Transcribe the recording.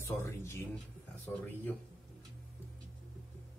Zorrillín, a Zorrillo.